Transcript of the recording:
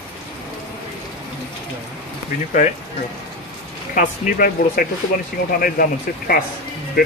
बेनिफ्राय ट्रास्टनिफ्राय बर' साहित्य सभानि सिङाव थानाय जा मोनसे ट्रास्ट, बे।